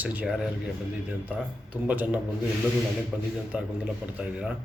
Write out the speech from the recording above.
Message ಯಾರ್ಯಾರಿಗೆ ಬಂದಿದೆ ಅಂತ. ತುಂಬ ಜನ ಬಂದು ಎಲ್ಲರೂ ನನಗೆ ಬಂದಿದೆ ಅಂತ ಗೊಂದಲ ಪಡ್ತಾ ಇದ್ದೀರಾ.